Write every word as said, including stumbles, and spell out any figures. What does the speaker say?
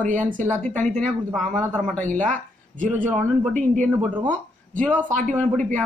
Ends எல்லாத்தையும் தனித்தனியாக கொடுத்துருப்பாங்க. அவன்லாம் தர மாட்டாங்கல்ல. ஜீரோ ஜீரோ ஒன்னு போட்டு இந்தியன்னு போட்டிருக்கோம், zero forty one போட்டு.